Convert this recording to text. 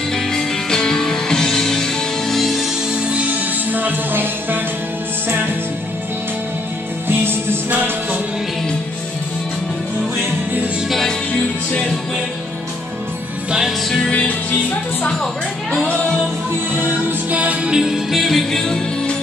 It's not for sanity, at least it's not for me. The wind is right, you said away. Find serenity. Start the song over again? Oh, the hills got new miracle.